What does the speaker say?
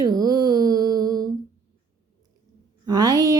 I.